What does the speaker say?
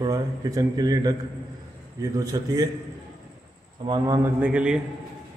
थोड़ा है किचन के लिए डक, ये दो छती है सामान वामान रखने के लिए।